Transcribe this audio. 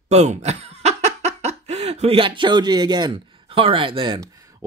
Boom. We got Choji again. All right, then.